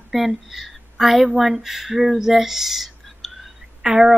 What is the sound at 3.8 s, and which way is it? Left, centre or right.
Speech, centre.